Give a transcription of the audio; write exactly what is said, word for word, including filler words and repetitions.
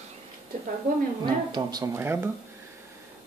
Você pagou a minha moeda? Não, toma sua moeda.